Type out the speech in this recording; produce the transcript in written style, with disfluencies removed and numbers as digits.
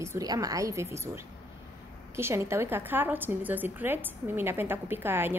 Vizuri ama aive vizuri. Kisha nitaweka carrot nilizozigrate. Mimi napenda kupika.